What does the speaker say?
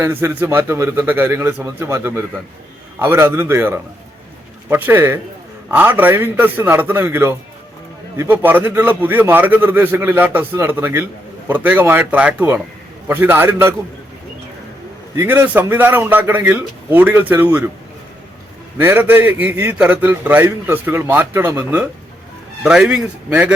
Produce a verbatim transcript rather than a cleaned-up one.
അനുസരിച്ച് മാറ്റം വരുത്തേണ്ട കാര്യങ്ങളെ സംബന്ധിച്ച് മാറ്റം വരുത്താൻ അവരതിനും തയ്യാറാണ്. പക്ഷേ ആ ഡ്രൈവിംഗ് ടെസ്റ്റ് നടത്തണമെങ്കിലോ, ഇപ്പൊ പറഞ്ഞിട്ടുള്ള പുതിയ മാർഗനിർദ്ദേശങ്ങളിൽ ആ ടെസ്റ്റ് നടത്തണമെങ്കിൽ പ്രത്യേകമായ ട്രാക്ക് വേണം. പക്ഷെ ഇത് ആരുണ്ടാക്കും? ഇങ്ങനെ ഒരു സംവിധാനം ഉണ്ടാക്കണമെങ്കിൽ കോടികൾ ചെലവ് വരും. നേരത്തെ ഈ- ഈ തരത്തിൽ ഡ്രൈവിംഗ് ടെസ്റ്റുകൾ മാറ്റണമെന്ന് ഡ്രൈവിംഗ് മേഖല.